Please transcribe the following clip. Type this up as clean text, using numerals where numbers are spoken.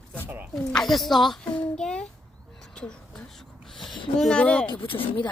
알겠어. 한 개 붙여주고. 루나를 이렇게 붙여줍니다.